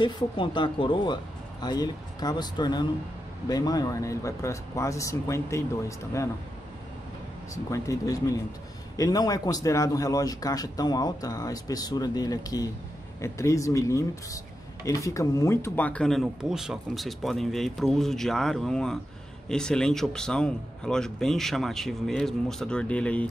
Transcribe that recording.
Se for contar a coroa, aí ele acaba se tornando bem maior, né? Ele vai para quase 52, tá vendo? 52 milímetros. Ele não é considerado um relógio de caixa tão alta, a espessura dele aqui é 13 milímetros. Ele fica muito bacana no pulso, ó, como vocês podem ver aí, para o uso diário, é uma excelente opção, relógio bem chamativo mesmo, o mostrador dele aí.